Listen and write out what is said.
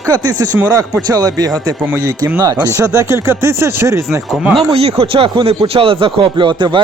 Тисяч мурах почали бігати по моїй кімнаті. А ще декілька тисяч різних комах. На моїх очах вони почали захоплювати весь.